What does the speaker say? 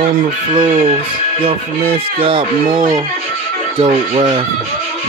On the floors, Young Finesse got more dope rap.